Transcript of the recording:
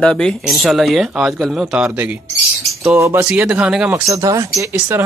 भी इंशाल्लाह ये आजकल में उतार देगी। तो बस ये दिखाने का मकसद था कि इस तरह।